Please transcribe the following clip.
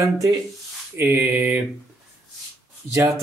Ya.